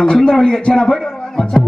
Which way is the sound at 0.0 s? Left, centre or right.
Centre.